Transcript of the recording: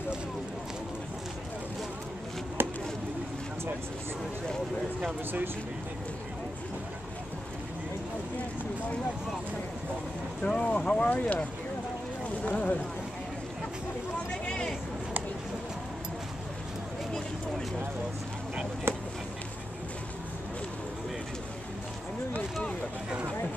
Texas. Conversation. Joe, how are you? Good.